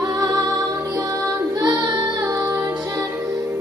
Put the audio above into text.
Young virgin.